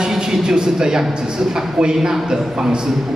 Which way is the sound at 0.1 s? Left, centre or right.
Right.